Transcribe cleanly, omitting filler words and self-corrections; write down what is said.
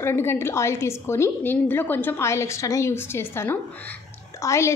2 గంటలు ఆయిల్ తీసుకొని నేను ఇందులో కొంచెం ఆయిల్ ఎక్స్ట్రానే యూస్ చేస్తాను. ఆయిల్.